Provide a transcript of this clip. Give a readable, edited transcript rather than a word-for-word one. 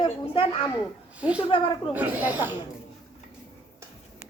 Phone দেন, আমু মিতুর ব্যাপারে কোনো phone দিলাইতাম না।